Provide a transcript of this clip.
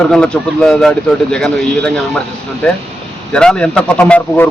వర్గంలో చెప్పుల దాడితోటి జగన్ ఈ విధంగా విమర్శిస్తుంటే జనాలు ఎంత కొత్త మార్పు.